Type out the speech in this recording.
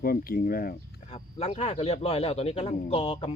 ความจริงแล้ว ครับหลังคาก็เรียบร้อยแล้ว ตอนนี้กำลังก่อกำ